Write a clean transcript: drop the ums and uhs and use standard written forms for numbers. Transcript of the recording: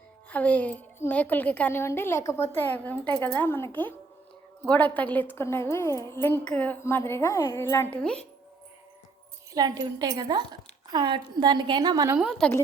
అవి మేకులకి కానివ్వండి, లేకపోతే అవి ఉంటాయి కదా మనకి గోడకు తగిలించుకునేవి లింక్ మాదిరిగా ఇలాంటివి ఉంటాయి కదా, దానికైనా మనము.